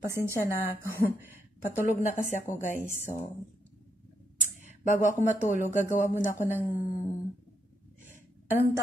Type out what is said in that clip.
Pasensya na kung patulog na kasi ako, guys. So, bago ako matulog, gagawa muna ako ng anong